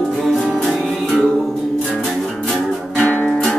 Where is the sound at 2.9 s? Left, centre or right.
Left.